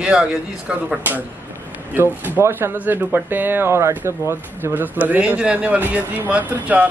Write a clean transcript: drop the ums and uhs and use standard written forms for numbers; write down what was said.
ये आ गया जी इसका दुपट्टा जी। तो बहुत शानदार से दुपट्टे हैं और आर्टिकल बहुत जबरदस्त लग रहे हैं। रेंज रहने वाली है जी मात्र 4।